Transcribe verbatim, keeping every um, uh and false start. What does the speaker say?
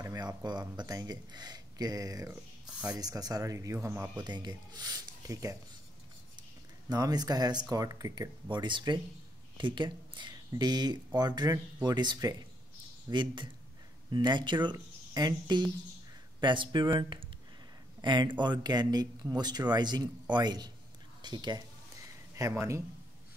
में आपको हम बताएंगे कि आज इसका सारा रिव्यू हम आपको देंगे, ठीक है। नाम इसका है Scott cricket body spray, ठीक है। Deodorant body spray with natural anti perspirant and organic moisturizing oil, ठीक है, हेमानी।